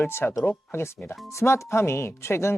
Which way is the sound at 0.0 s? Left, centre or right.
Left.